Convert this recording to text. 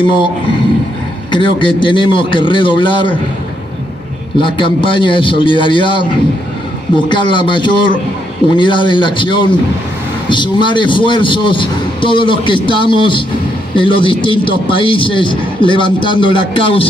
Creo que tenemos que redoblar la campaña de solidaridad, buscar la mayor unidad en la acción, sumar esfuerzos todos los que estamos en los distintos países levantando la causa.